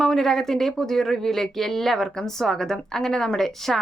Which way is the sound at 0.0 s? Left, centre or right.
Centre.